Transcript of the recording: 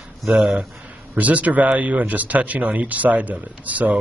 the resistor value and just touching on each side of it. So